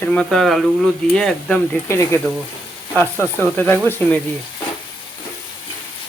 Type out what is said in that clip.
মাথার আলুগুলো দিয়ে একদম ঢেকে রেখে দেবো, আস্তে আস্তে হতে থাকবে সিমে দিয়ে।